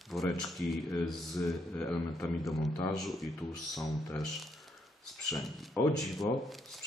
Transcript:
Woreczki z elementami do montażu i tu są też sprzęgi. O dziwo,